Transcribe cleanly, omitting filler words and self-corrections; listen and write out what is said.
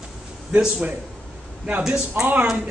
This way. Now this arm